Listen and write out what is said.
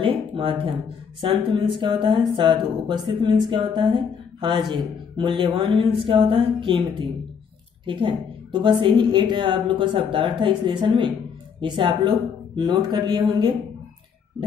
माध्यम। संत मीन्स क्या होता है? साधु। उपस्थित मीन्स क्या होता है? हाजिर। मूल्यवान मीन्स क्या होता है? कीमती। ठीक है, तो बस यही 8 आप लोग का शब्दार्थ था इस लेसन में, जिसे आप लोग नोट कर लिए होंगे।